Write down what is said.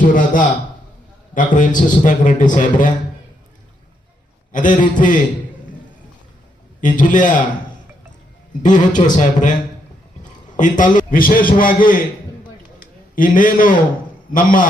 ಸಚಿವರಾದ doctor MC Sudhakar Reddy ಸಾಹೇಬ್ರೆ, ಅದೇ ರೀತಿ ಈ ಜಿಲ್ಲೆಯ DHO ಸಾಹೇಬ್ರೆ, ಈ ತಾಲೂಕು ವಿಶೇಷವಾಗಿ ಇನ್ನೇನು ನಮ್ಮ.